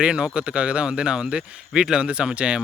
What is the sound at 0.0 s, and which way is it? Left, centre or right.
Speech, centre.